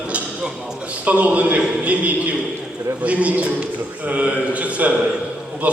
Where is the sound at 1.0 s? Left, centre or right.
Right.